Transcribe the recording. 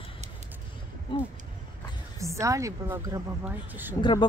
Ну, в зале была гробовая тишина.